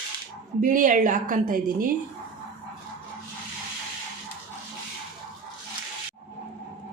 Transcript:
ಬಿಳಿ ಎಳ್ಳು ಹಾಕ್ಕಂತ ಇದ್ದೀನಿ.